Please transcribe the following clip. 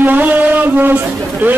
Λόγος.